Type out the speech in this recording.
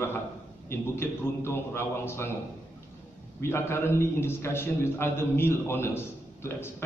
Berhad in Bukit Beruntung, Rawang, Selangor. We are currently in discussion with other mill owners to expand.